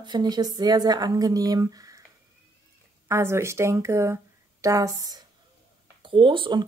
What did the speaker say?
Finde ich es sehr, sehr angenehm. Also ich denke, dass groß und